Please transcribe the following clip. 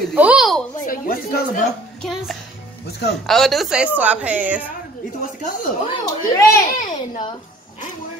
Oh, wait. What's the color, bro? What's the color? Oh, do say swap hands. Ethan, what's the color? Oh, red.